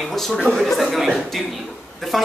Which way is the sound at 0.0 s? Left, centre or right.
Centre.